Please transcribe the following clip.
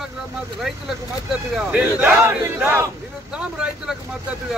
రైతులకు మద్దతుగా నిలుద్దాం, రైతులకు మద్దతుగా.